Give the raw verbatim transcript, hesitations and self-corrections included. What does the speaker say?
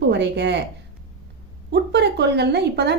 வரைக. உட்புற கோள்கள்னா இப்பதான்.